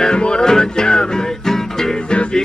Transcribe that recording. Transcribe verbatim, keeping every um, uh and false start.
Emborracharme, a veces.